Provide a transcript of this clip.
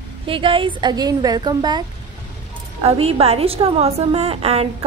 Hey guys, again welcome back. अभी बारिश का मौसम है एंड।